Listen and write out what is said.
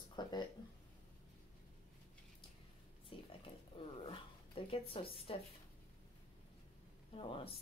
Clip it. See if I can, they get so stiff. I don't want to.